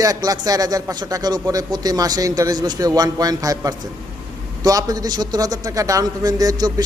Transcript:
1,04,500 টাকার উপরে প্রতি মাসে ইন্টারেস্ট বসবে 1.5%। তো আপনি যদি 70,000 টাকা ডাউন পেমেন্ট দিয়ে 24